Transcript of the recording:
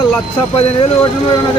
1,15,000 ఓట్లు.